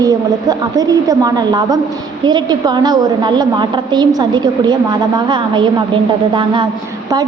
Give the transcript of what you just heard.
உங்களுக்கு அபரீதமான லாபம், இரட்டிப்பான ஒரு நல்ல மாற்றத்தையும் சந்திக்கக்கூடிய மாதமாக அமையும் அப்படின்றது தாங்க.